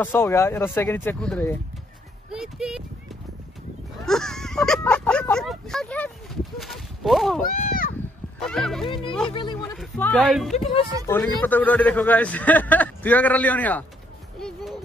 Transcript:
रस्सा हो गया, ये रस्से के नीचे कूद रहे हैं। ओह Who knew you really wanted to fly? Guys, Holi की पतंग उड़ानी देखो गाइस। तू क्या कर रही हो यहाँ?